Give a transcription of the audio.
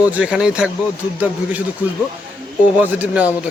যেখানেই থাকবো ধূপধাপ ঢুকে শুধু খুঁজবো ও পজিটিভ নেওয়ার মতো।